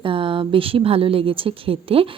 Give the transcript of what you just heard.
বেশি ভালো লেগেছে খেতে।